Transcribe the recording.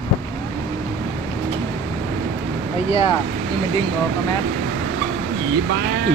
Bây giờ nhưng mình đi ngược rồi mét. Gì ba?